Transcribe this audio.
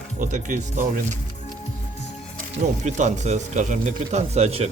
Отакий став він. Ну, квитанція, скажімо, не квитанція, а чек.